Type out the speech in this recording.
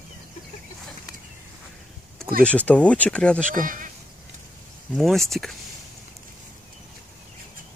Куда еще ставочек рядышком. Мостик.